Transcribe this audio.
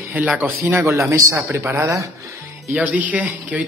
En la cocina con la mesa preparada y ya os dije que hoy